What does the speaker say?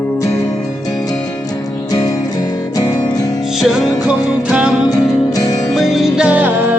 ฉันคงทำไม่ได้